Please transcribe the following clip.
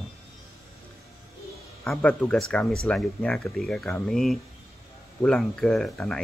Apa tugas kami selanjutnya ketika kami pulang ke tanah